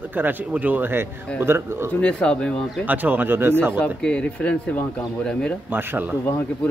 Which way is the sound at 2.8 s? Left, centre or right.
Right.